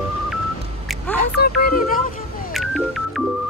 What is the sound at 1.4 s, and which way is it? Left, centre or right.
Speech, left.